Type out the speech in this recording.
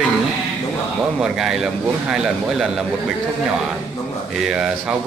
Đúng rồi. Mỗi một ngày là uống hai lần, mỗi lần là một bịch thuốc nhỏ. Đúng rồi. Thì sau.